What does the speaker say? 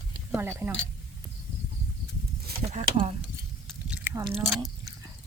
หมดแล้วพี่น้อง ใส่ผักหอม หอมน้อย